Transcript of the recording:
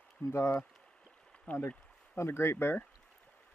And found a great bear.